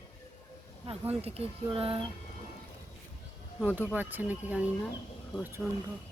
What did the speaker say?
এখন থেকে কি ওরা মধু পাচ্ছে নাকি জানি না, প্রচণ্ড।